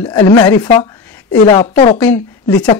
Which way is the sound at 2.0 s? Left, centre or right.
Centre.